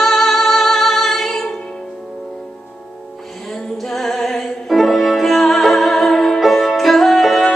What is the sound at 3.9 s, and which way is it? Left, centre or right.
Music, centre.